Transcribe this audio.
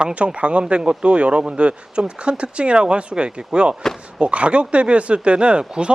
방청 방음된 것도 여러분들 좀 큰 특징이라고 할 수가 있겠고요. 가격 대비했을 때는